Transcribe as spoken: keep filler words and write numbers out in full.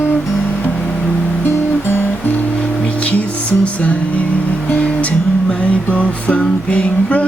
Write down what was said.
ไม่คิดสงสัย ทำไมบ่ฟังเพลงรัก